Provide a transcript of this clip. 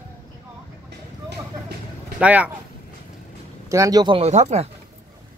Đây ạ. Trần Anh vô phần nội thất nè.